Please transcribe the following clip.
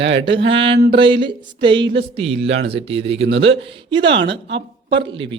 ആയിട്ട് hand rail stainless സ്റ്റീലിലാണ് set ചെയ്തിരിക്കുന്നത്. ഇതാണ് അപ്പർ ലിവിങ്.